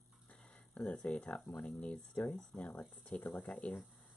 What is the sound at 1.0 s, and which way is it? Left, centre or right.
Speech, left.